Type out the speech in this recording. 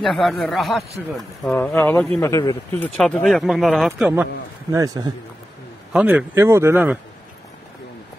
Nəfərdə rahat sığırdı. Ha, əla qiymətə verib. Düzdür, çadırda yatmaq narahatdır, amma nəysə. Hani ev? Ev odur, eləmi?